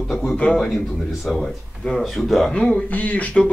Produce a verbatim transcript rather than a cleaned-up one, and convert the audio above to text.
Вот такую Да. компоненту нарисовать. Да. Сюда. Ну и чтобы